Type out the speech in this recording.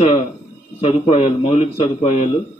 సదుపాయాలు, మౌలిక సదుపాయాలు.